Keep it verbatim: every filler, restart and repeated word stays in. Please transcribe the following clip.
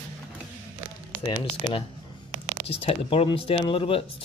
So yeah, I'm just gonna just take the bottoms down a little bit.